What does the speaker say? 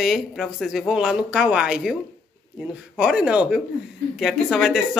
Pra vocês verem, vão lá no Kwai, viu? E não chore não, viu? Que aqui só vai ter só.